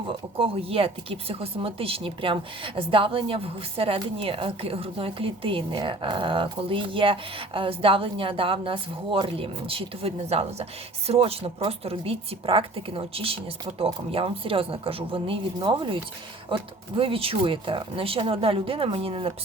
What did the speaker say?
У кого є такі психосоматичні прям здавлення всередині грудної клітини, коли є здавлення, да, в нас в горлі, щитовидна залоза, срочно просто робіть ці практики на очищення з потоком. Я вам серйозно кажу, вони відновлюють. От ви відчуєте, но ще не одна людина мені не написала.